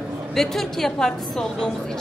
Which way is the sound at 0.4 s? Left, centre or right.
Centre.